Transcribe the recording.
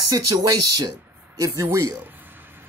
Situation, if you will.